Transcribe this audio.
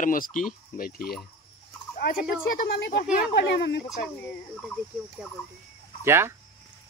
मुस्की बैठी है। अच्छा पूछिए तो मम्मी को, हम बोले मम्मी को करने हैं। उधर देखिए वो क्या बोल रही है। क्या?